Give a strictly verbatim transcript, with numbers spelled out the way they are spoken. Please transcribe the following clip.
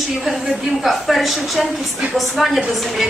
Євген Гребінка «Передшевченківські послання до земляків».